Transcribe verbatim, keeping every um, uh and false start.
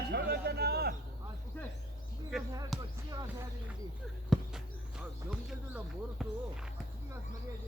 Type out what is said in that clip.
전화잖아. 아, 오케이. 집에 가서 해야 할 거, 집에 가서 해야 되는데. 아, 명절 들라 멀었어. 아, 집에 가서 해야지.